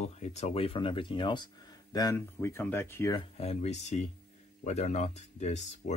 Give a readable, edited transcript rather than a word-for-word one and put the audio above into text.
It's away from everything else. Then we come back here and we see whether or not this works.